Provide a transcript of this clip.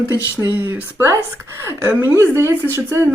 Романтичний сплеск. Мені здається, що це.